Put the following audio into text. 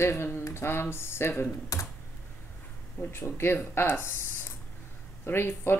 7 times 7, which will give us 340.